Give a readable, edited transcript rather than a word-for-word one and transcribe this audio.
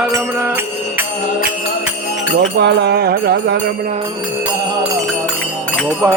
Ramana Gopala Radha Ramana Gopala.